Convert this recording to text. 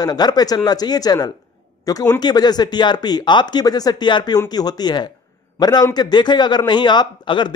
घर पे चलना चाहिए चैनल, क्योंकि उनकी वजह से टीआरपी, आपकी वजह से टीआरपी उनकी होती है। वरना उनके देखेगा अगर नहीं आप, अगर।